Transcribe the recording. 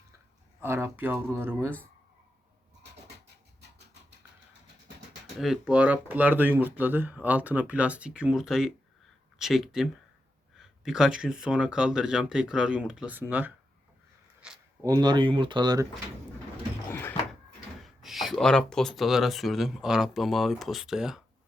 Arap yavrularımız. Evet, bu Araplar da yumurtladı. Altına plastik yumurtayı çektim. Birkaç gün sonra kaldıracağım. Tekrar yumurtlasınlar. Onların yumurtaları şu Arap postalara sürdüm. Arapla mavi postaya.